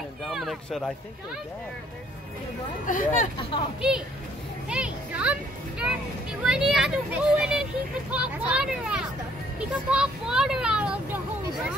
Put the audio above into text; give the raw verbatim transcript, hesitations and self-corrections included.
And Dominic said, I think they're dead. Dead. Hey, hey, Dom, when he had a hole in it, he could pop water out. He could pop water out of the hole.